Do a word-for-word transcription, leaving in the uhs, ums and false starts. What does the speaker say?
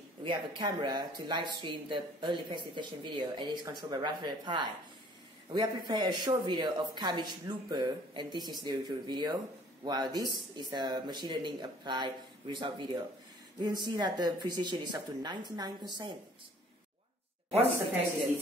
We have a camera to live stream the early pest detection video, and it's controlled by Raspberry Pi. We have prepared a short video of cabbage looper, and this is the original video, while this is the machine learning applied result video. You can see that the precision is up to ninety-nine percent. Once the pest is